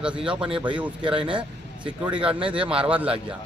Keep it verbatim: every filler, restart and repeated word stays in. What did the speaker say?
ખસી જાઓ, પણ એ ભાઈ ઉશ્કેરાઈને સિક્યુરિટી ગાર્ડને તે મારવા જ લાગ્યા.